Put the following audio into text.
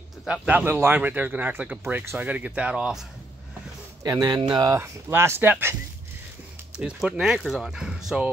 That little line right there is going to act like a brake, so I got to get that off. And then last step is putting anchors on. So.